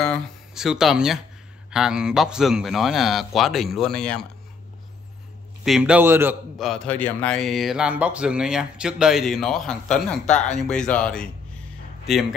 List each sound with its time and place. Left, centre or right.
0.0 s a man's voice: centre
5.6 s a man's voice: centre
10.2 s speech: left
10.6 s a man's voice: centre